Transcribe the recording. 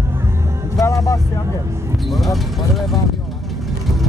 A gente vai lá abastecer, Abel. Bora levar o avião lá.